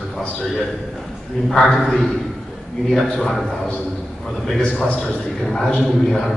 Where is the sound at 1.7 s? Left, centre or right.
Centre.